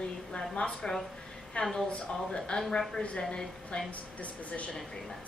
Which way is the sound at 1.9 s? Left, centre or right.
Left.